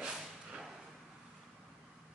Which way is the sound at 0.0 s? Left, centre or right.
Centre.